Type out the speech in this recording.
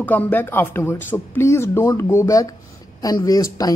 Come back afterwards. So please don't go back and waste time.